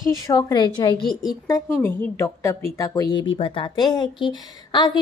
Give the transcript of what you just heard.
ही शौक रह जाएगी। इतना ही नहीं, डॉक्टर प्रीता को ये भी बताते हैं कि आगे।